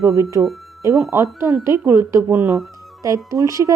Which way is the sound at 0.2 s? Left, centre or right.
Right.